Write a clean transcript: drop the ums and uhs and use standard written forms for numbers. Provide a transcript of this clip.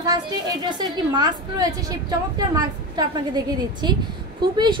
ফার্স্টে এই ড্রেসের একটি মাস্ক রয়েছে, সেই চমৎকার মাস্কটা আপনাকে দেখিয়ে দিচ্ছি। খুবই